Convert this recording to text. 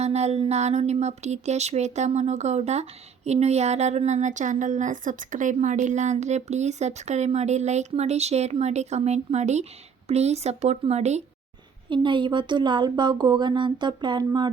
Channel. ನಾನು ನಿಮ್ಮ ಪ್ರೀತಿಯ ಶ್ವೇತಾ ಮನುಗೌಡ. ಇನ್ನು ಯಾರು ನನ್ನ ಚಾನಲ್ನ ಸಬ್ಸ್ಕ್ರೈಬ್ ಮಾಡಿಲ್ಲ ಅಂದರೆ ಪ್ಲೀಸ್ ಸಬ್ಸ್ಕ್ರೈಬ್ ಮಾಡಿ, ಲೈಕ್ ಮಾಡಿ, ಶೇರ್ ಮಾಡಿ, ಕಮೆಂಟ್ ಮಾಡಿ, ಪ್ಲೀಸ್ ಸಪೋರ್ಟ್ ಮಾಡಿ. ಇನ್ನು ಇವತ್ತು ಲಾಲ್ಬಾಗ್ ಹೋಗೋಣ ಅಂತ ಪ್ಲ್ಯಾನ್.